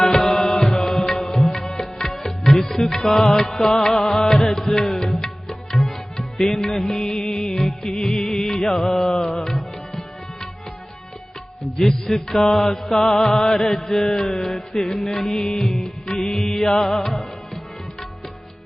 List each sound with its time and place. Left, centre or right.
0.0 s music: centre
9.0 s mantra: centre
9.2 s mantra: centre
11.8 s mantra: centre
15.0 s music: centre